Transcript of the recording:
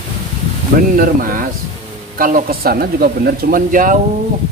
Bener, Mas. Kalau ke sana juga bener, cuman jauh.